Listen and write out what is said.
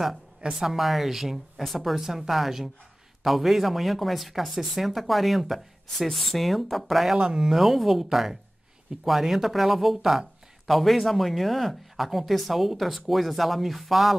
Essa margem, essa porcentagem. Talvez amanhã comece a ficar 60-40. 60 para ela não voltar e 40 para ela voltar. Talvez amanhã aconteça outras coisas, ela me fala.